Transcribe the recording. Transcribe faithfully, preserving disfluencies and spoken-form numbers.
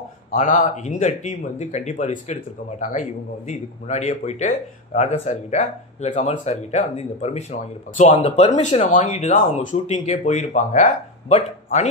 ஆனால் இந்த டீம் வந்து கண்டிப்பாக ரிஸ்க் எடுத்திருக்க மாட்டாங்க. இவங்க வந்து இதுக்கு முன்னாடியே போயிட்டு ராஜா சார்கிட்ட இல்லை கமல் சார்கிட்ட வந்து இந்த பர்மிஷன் வாங்கியிருப்பாங்க. ஸோ அந்த பர்மிஷனை வாங்கிட்டு தான் அவங்க ஷூட்டிங்கே போயிருப்பாங்க. பட் அனி.